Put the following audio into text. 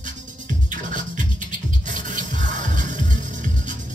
(no speech)